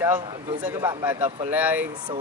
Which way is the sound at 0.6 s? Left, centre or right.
Centre.